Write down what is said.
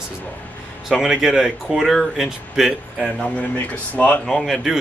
Is long. So I'm going to get a 1/4 inch bit and I'm going to make a slot, and all I'm going to do